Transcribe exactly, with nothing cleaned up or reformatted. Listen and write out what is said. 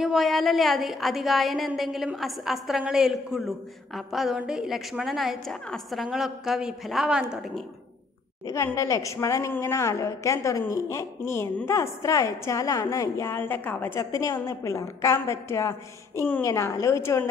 പോയാലല്ലേ അതി അതികായൻ എന്തെങ്കിലും അസ് അസ്ത്രങ്ങൾ ഏൽക്കുള്ളൂ. അപ്പോൾ അതുകൊണ്ട് ലക്ഷ്മണൻ അയച്ച അസ്ത്രങ്ങളൊക്കെ വിഫലാവാൻ തുടങ്ങി. ഇത് കണ്ട ലക്ഷ്മണൻ ഇങ്ങനെ ആലോചിക്കാൻ തുടങ്ങി, ഇനി എന്ത് അസ്ത്രം അയച്ചാലാണ് ഇയാളുടെ കവചത്തിനെ ഒന്ന് പിളർക്കാൻ പറ്റുക? ഇങ്ങനെ ആലോചിച്ചുകൊണ്ട്.